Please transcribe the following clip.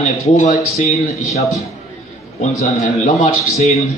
Herrn Prowald gesehen, ich habe unseren Herrn Lommatzsch gesehen.